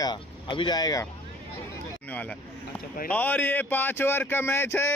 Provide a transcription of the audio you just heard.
अभी जाएगा वाला। और ये 5 ओवर का मैच है।